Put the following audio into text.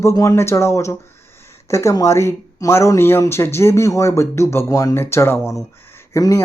ભગવાનને ચડાવો છો? તો કે મારો નિયમ છે, જે બી હોય બધું ભગવાનને ચડાવવાનું. એમની.